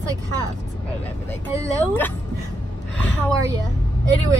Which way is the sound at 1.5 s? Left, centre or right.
Centre.